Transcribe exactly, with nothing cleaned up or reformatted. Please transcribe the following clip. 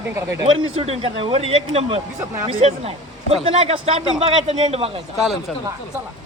वरनी shooting करताय, वर एक नंबर. दिसत नाही. विषयच नाही, फक्त नाही का स्टार्टिंग बघायचं, एंड बघायचं. चालेल चालेल. चला.